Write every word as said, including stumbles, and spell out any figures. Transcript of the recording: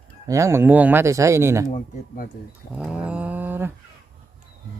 ยังหมักม่วงมาแต่ใช้อันนี้นะ ม่วงเก็บมาจาก อ๋อ.